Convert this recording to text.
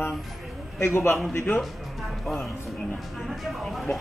Gue bangun tidur, oh langsung ingat.